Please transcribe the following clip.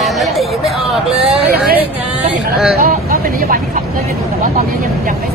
มติยังไม่ออกเลยได้ไง ก็เป็นนโยบายที่ขับเคลื่อนกันอยู่แต่ว่าตอนนี้ยังไม่